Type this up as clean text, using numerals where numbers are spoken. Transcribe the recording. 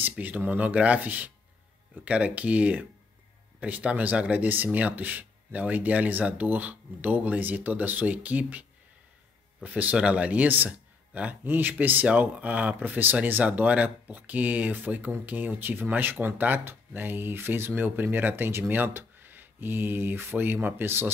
Do Monografis. Eu quero aqui prestar meus agradecimentos, né, ao idealizador Douglas e toda a sua equipe, professora Larissa, tá? Em especial a professora Isadora, porque foi com quem eu tive mais contato, né, e fez o meu primeiro atendimento e foi uma pessoa